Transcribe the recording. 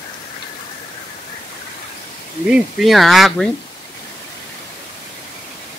Limpinha a água, hein?